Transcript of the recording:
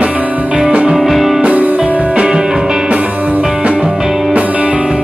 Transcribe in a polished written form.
(no speech)